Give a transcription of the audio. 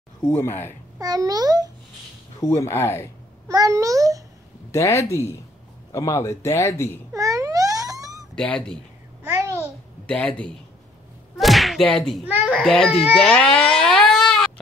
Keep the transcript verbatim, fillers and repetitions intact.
Who am I? Mommy. Who am I? Mommy. Daddy. Amala, daddy. Mommy. Daddy. Mommy. Daddy. Mommy. Daddy. Mama. Daddy. Dad.